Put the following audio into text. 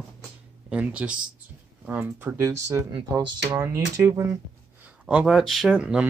And just produce it and post it on YouTube and all that shit. And I'm